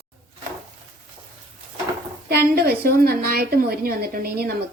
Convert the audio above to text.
രണ്ട് വശവും നന്നായിട്ട് മൊരിഞ്ഞു വന്നിട്ടുണ്ട്. ഇനി നമുക്ക്